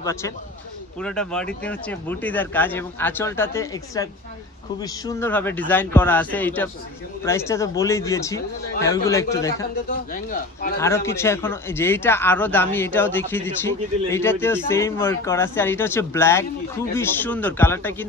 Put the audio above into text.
পাচ্ছেন পুরোটা বডিতে হচ্ছে বুটিদার কাজ এবং আঁচলটাতে এক্সট্রা খুবই সুন্দরভাবে ডিজাইন করা আছে। এইটা প্রাইসটা তো বলেই দিয়েছি। হ্যাঁ, ওইগুলো একটু দেখা। আরো কিছু এখনো, যে এইটা আরো দামি, এটাও দেখিয়ে দিচ্ছি। এইটাতেও সেম ওয়ার্ক করা আছে। আর এটা হচ্ছে ব্ল্যাক, খুবই সুন্দর কালারটা কিন্তু।